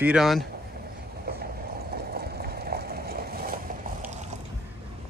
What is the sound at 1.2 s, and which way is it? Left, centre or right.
Vehicle, right.